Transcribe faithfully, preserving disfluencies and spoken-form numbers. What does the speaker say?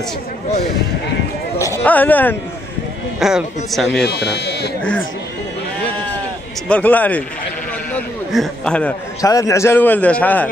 أهلا. ألف وتسعمية درهم. تبارك الله عليك. أهلا. شحال هاد النعجه الوالدة شحال؟